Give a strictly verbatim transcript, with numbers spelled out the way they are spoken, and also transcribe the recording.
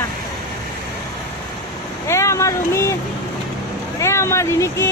এ আমাৰ ৰুমি, এ আমাৰ ৰিণিকী।